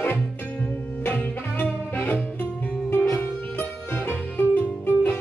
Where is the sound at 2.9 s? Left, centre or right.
Left.